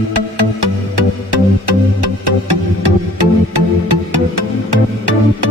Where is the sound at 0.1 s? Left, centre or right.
Right.